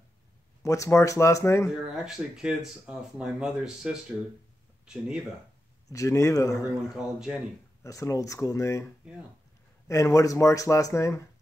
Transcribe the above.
What's Mark's last name? They're actually kids of my mother's sister, Geneva. Geneva. Who everyone called Jenny. That's an old school name. Yeah. And what is Mark's last name?